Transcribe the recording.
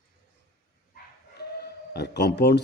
আর compound.